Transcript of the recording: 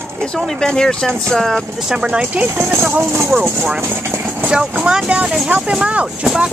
He's only been here since December 19th, and it's a whole new world for him. So come on down and help him out. Chewbacca.